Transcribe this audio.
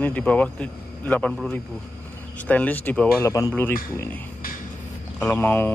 Ini di bawah 80.000. Stainless di bawah 80.000 ini. Kalau mau.